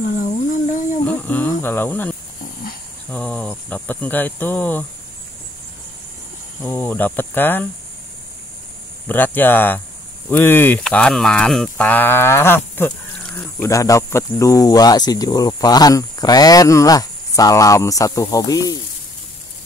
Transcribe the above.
Lalaunan dah nyabut. Lalaunan. Sok, dapat enggak itu? Oh, dapat kan? Berat ya. Wih, kan mantap. Udah dapet dua si Julpan. Keren lah. Salam satu hobi.